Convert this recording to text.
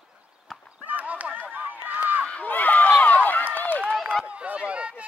Bravo, Aro.